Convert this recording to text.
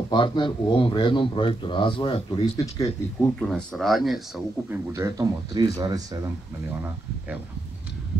Partner u ovom vrednom projektu razvoja turističke i kulturne saradnje sa ukupnim budžetom od 3,7 miliona evra.